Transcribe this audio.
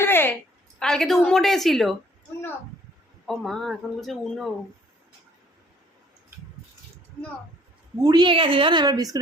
কালকে তো উমোটে ছিল। ও মা, এখন বলছে উনো। গুড়িয়ে গেছে জানো এবার বিস্কুট।